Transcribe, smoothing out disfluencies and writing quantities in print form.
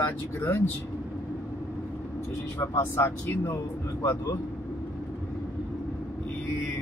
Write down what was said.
Cidade grande que a gente vai passar aqui no Equador. E